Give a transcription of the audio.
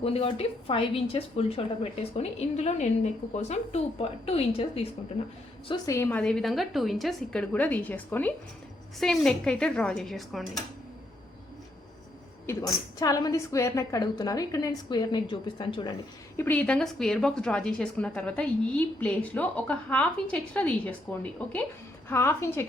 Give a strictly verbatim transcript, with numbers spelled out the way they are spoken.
ఉంది కాబట్టి five inches full shoulder పెట్టేసుకొని ఇందులో నేను నెక్ కోసం two two inches తీసుకుంటున్నా. సో సేమ్ అదే విధంగా టూ ఇంచెస్ ఇక్కడ కూడా తీసేసుకొని సేమ్ నెక్ అయితే డ్రా చేసేసుకోండి. ఇదిగోండి, చాలామంది స్క్వేర్ నెక్ అడుగుతున్నారు. ఇక్కడ నేను స్క్వేర్ నెక్ చూపిస్తాను చూడండి. ఇప్పుడు ఈ విధంగా square box draw చేసేసుకున్న తర్వాత ఈ ప్లేస్లో ఒక half inch extra తీసేసుకోండి. Okay, half inch.